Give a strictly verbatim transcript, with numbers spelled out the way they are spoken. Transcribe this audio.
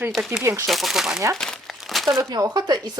Czyli takie większe opakowania. Tomek miał ochotę i